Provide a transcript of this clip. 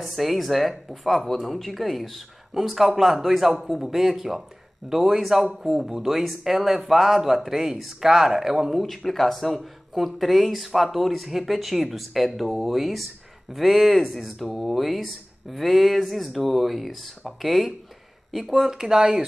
6, é? Por favor, não diga isso. Vamos calcular 2 ao cubo bem aqui, ó. 2 ao cubo, 2 elevado a 3, cara, é uma multiplicação com 3 fatores repetidos. É 2 vezes 2 vezes 2, ok? E quanto que dá isso?